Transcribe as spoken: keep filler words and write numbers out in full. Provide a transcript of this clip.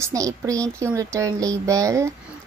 Na i-print yung return label.